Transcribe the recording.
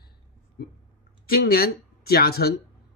今年甲辰。